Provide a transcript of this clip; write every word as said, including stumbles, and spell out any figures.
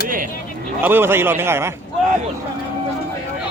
เอาเบอร์มาใส่อีกรอบหนึงไงไหม